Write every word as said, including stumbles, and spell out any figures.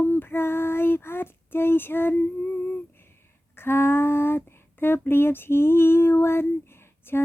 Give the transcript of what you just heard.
มพรายพัดใจฉัน ขาดเธอเปรียบชีวัน